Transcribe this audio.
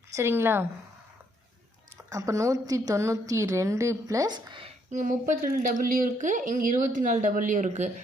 சரிங்களா? அப்போ 192 ப்ளஸ் இங்கே 32 டபிள்யூ இருக்குது, இங்கே 24 டபிள்யூ இருக்குது.